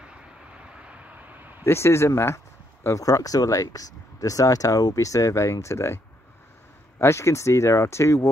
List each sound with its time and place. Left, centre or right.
0.7 s a sound: centre
1.6 s speech: left
7.0 s speech: left